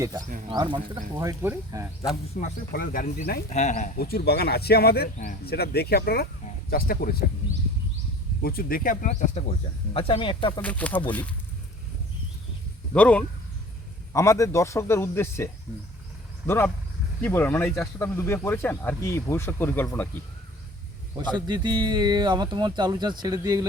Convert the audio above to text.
এটা আমার মানুষটা প্রভাবিত করে। রামকৃষ্ণ নার্সারি ফলের গ্যারান্টি নাই। হ্যাঁ হ্যাঁ প্রচুর বাগান আছে আমাদের, সেটা দেখে আপনারা চাষটা করেছেন, প্রচুর দেখে আপনারা চাষটা করেছেন। আচ্ছা, আমি একটা আপনাদের কথা বলি, ধরুন আমাদের দর্শকদের উদ্দেশ্যে, ধরুন কি বলেন, মানে এই চাষটা তো আপনি 2 বিঘা করেছেন, আর কি ভবিষ্যৎ পরিকল্পনা কি? ওইসব যদি আমার তোমার চালু চাষ ছেড়ে দিয়ে এগুলো।